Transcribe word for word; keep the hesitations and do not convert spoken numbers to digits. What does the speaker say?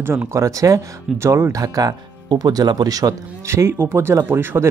আয়োজন করেছে জলঢাকা উপজেলা পরিষদ। সেই উপজেলা পরিষদের।